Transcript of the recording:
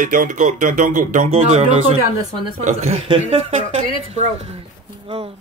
Don't go down this one. Don't go down this one. This one's okay. And it's broke. Oh.